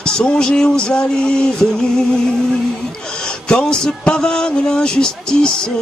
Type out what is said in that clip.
Songez aux allées venues, quand se pavane l'injustice.